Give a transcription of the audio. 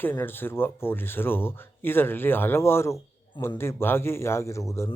ನಡೆಸಿರುವ ಪೊಲೀಸರು ಇದರಲ್ಲಿ ಹಲವಾರು ಮಂದಿ ಭಾಗಿಯಾಗಿರುವುದನ್ನು.